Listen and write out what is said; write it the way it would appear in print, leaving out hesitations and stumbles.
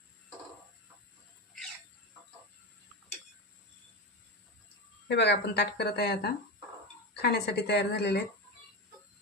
हे बघा, आपण ताट करत आहे आता, खाण्यासाठी तयार झालेले आहेत.